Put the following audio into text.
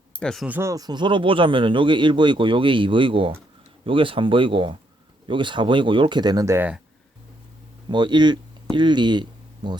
그러니까 순서로 보자면은 요게 1번이고 요게 2번이고 요게 3번이고 요게 4번이고 요렇게 되는데, 뭐 1, 1, 2, 뭐.